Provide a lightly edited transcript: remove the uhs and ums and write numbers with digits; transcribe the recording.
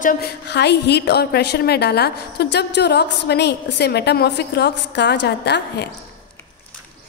जब high heat और pressure में डाला तो जब जो रॉक्स बने उसे मेटामॉर्फिक रॉक्स कहा जाता है।